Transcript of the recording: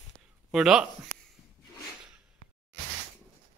Burada.